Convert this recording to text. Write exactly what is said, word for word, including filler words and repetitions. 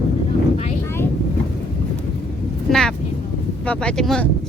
ไป นับ ว่าไปจังมือ